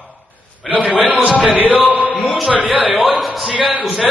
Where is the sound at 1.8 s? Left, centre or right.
Left.